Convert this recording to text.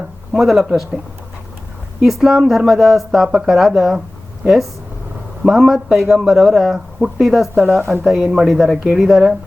ಮೊದಲ ಪ್ರಶ್ನೆ, ಇಸ್ಲಾಂ ಧರ್ಮದ ಸ್ಥಾಪಕರಾದ ಮಹಮ್ಮದ್ ಪೈಗಂಬರವರ ಹುಟ್ಟಿದ ಸ್ಥಳ ಅಂತ ಏನು ಮಾಡಿದ್ದಾರೆ ಕೇಳಿದ್ದಾರೆ.